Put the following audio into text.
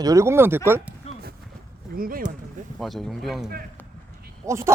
17명 될걸? 용병이 많던데? 맞아, 용병이. 어, 좋다.